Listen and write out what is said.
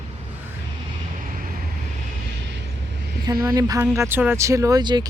এখানে মানে ভাঙ্গা চোরা ছিল, ওই যে।